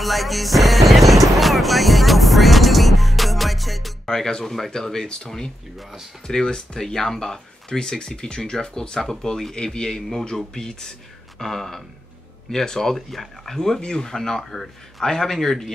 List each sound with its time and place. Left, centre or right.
0.0 s speech: centre
4.0 s music: centre
4.6 s speech: centre
6.8 s speech: centre
12.9 s speech: centre
13.7 s speech: left
14.1 s speech: centre